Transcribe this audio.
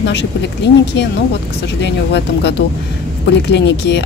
В нашей поликлинике, но вот, к сожалению, в этом году в поликлинике